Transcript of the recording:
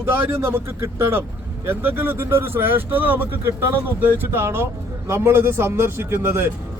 ഔദാര്യം നമുക്ക് കിട്ടണം, എന്തെങ്കിലും ഇതിന്റെ ഒരു ശ്രേഷ്ഠത നമുക്ക് കിട്ടണം എന്ന് ഉദ്ദേശിച്ചിട്ടാണോ നമ്മളിത് സന്ദർശിക്കുന്നത്?